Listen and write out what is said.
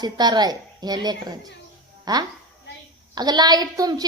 तार आहे ह्या लेकरांची. हा, अगं लाईट तुमची.